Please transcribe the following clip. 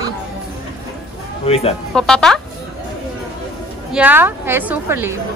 Hoe is dat? Voor papa? Ja, hij is zo verliefd.